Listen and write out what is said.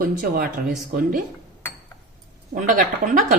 కొంచెం వాటర్ వేసుకోండి, ఉండగట్టకుండా.